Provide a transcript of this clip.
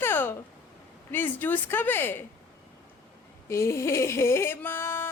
তো Chris juice খাবে? এ হে হে মা।